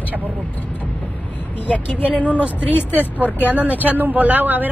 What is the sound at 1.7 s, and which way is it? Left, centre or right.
Speech, left.